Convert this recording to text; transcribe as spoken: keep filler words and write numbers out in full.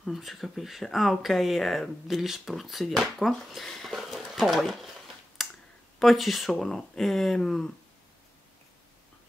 Non si capisce. Ah, ok, eh, degli spruzzi di acqua. Poi, poi ci sono ehm,